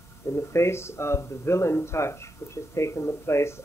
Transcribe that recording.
In the face of the villain touch, which has taken the place